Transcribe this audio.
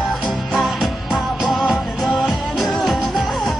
I want.